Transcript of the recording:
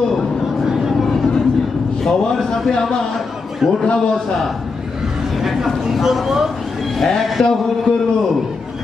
সবার সাথে আমার ওঠা বসা। একটা ফোন করবো।